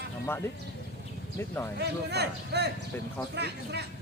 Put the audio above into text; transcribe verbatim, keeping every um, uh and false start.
ธรรมะนิด นิดหน่อยเพื่อฝากเป็นข้อคิด